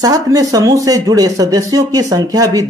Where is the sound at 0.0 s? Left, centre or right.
Centre.